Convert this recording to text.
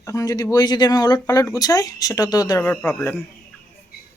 এখন যদি বই যদি আমি ওলট পালট গুছাই, সেটা তো ওদের আবার প্রবলেম।